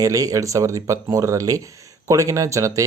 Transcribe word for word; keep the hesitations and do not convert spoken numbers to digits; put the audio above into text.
ಮೇಲೆ ಎರಡು ಸಾವಿರದ ಇಪ್ಪತ್ತ್ಮೂರರಲ್ಲಿ ಕೊಡಗಿನ ಜನತೆ.